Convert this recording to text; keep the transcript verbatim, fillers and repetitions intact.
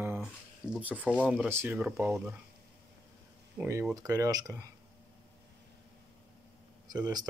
Буцефаландра Silver Powder. Ну и вот коряшка с этой стороны.